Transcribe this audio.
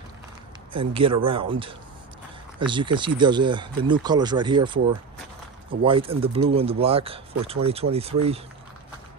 And get around. As you can see, there's the new colors right here for the white and the blue and the black for 2023.